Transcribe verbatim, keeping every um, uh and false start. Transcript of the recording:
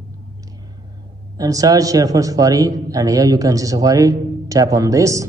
and search here for Safari, and here you can see Safari. Tap on this.